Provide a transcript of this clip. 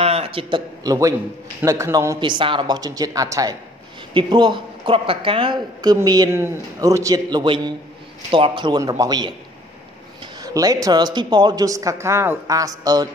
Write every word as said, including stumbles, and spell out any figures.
ជាទឹកល្វីងនៅក្នុងភាសារបស់ជនជាតិអាថែកពីព្រោះគ្រាប់កាកាវគឺមានរសជាតិល្វីងផ្ទាល់ខ្លួនរបស់វា។ Later, people use cacao as a